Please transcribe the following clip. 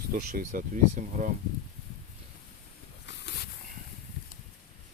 168 грам.